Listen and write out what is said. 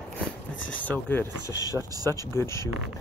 It's just so good. It's just such good shooting.